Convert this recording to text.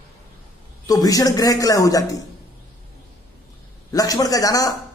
तो भीषण गृह कलह हो जाती। लक्ष्मण का जाना।